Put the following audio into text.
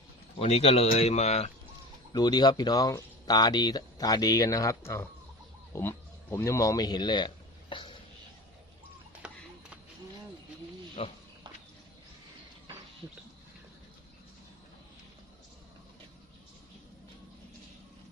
วันนี้ก็เลยมา ดูดีครับพี่น้องตาดีตาดีกันนะครับเอา ผมยังมองไม่เห็นเลยอะ เอา